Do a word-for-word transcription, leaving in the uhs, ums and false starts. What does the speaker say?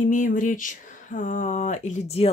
Имеем речь а, или дело.